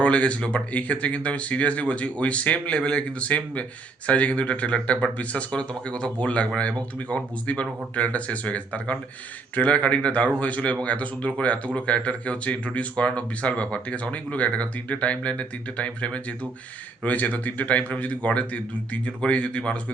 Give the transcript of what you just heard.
লেগেছিলো। বাট এই ক্ষেত্রে কিন্তু আমি সিরিয়াসলি বলছি, ওই সেম লেভেলে কিন্তু সেম সাইজে কিন্তু এটা ট্রেলারটা, বাট বিশ্বাস করো তোমাকে কোথাও বোর লাগবে না এবং তুমি কখন বুঝতেই পারবে কখন ট্রেলারটা শেষ হয়ে গেছে। তার কারণ ট্রেলার কাটিংটা দারুণ হয়েছিল এবং এত সুন্দর করে এতগুলো ক্যারেক্টারকে হচ্ছে ইন্ট্রোডিউস করানো বিশাল ব্যাপার, ঠিক আছে। অনেকগুলো ক্যারেক্টার, কারণ তিনটে টাইম লাইনে তিনটে টাইম ফ্রেমে যেহেতু রয়েছে, তো তিনটে টাইম ফ্রেমে যদি গড়ে তিনজন করেই যদি মানুষকে।